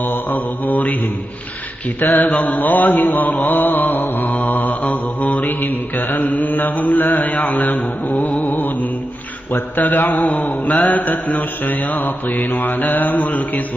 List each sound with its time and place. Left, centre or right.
0.0 s mantra: left
2.0 s mantra: left